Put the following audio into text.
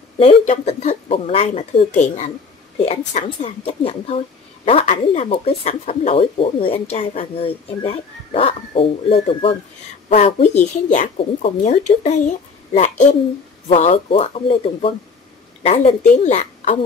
Nếu trong Tịnh Thất Bồng Lai mà thưa kiện ảnh thì ảnh sẵn sàng chấp nhận thôi. Đó, ảnh là một cái sản phẩm lỗi của người anh trai và người em gái. Đó, ông cụ Lê Tùng Vân. Và quý vị khán giả cũng còn nhớ trước đây á, là em vợ của ông Lê Tùng Vân đã lên tiếng là ông.